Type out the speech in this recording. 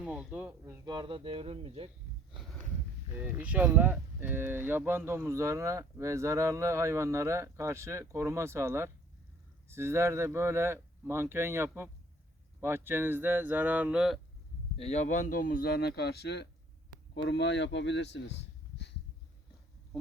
Oldu. Rüzgarda devrilmeyecek. İnşallah yaban domuzlarına ve zararlı hayvanlara karşı koruma sağlar. Sizler de böyle manken yapıp bahçenizde zararlı yaban domuzlarına karşı koruma yapabilirsiniz.